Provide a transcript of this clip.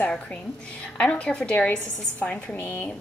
Sour cream. I don't care for dairy, so this is fine for me.